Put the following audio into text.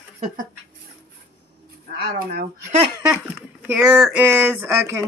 I don't know. Here is a